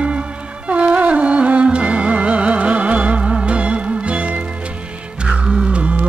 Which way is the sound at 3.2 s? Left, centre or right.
Centre.